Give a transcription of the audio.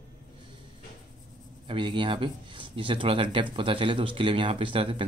अभी देखिए यहाँ पे जिससे थोड़ा सा डेप्थ पता चले तो उसके लिए यहाँ पे इस तरह से।